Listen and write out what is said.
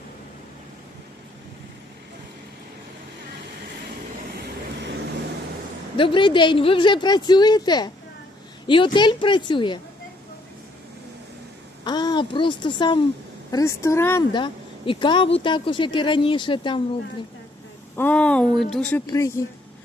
Добрий день, ви вже працюєте? І отель працює? А, просто сам ресторан, да? І каву також, як і раніше там роблять. А, ой, дуже приємно.